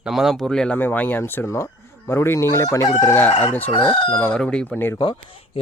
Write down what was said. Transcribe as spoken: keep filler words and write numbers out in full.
நம்ம தான் பொருள் எல்லாமே வாங்கி அனுப்பிச்சிருந்தோம். மறுபடியும் நீங்களே பண்ணி கொடுத்துருங்க அப்படின்னு சொல்லுவோம். நம்ம மறுபடியும் பண்ணியிருக்கோம்.